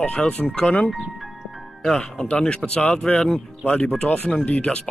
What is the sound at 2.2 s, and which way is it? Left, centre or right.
Speech, left.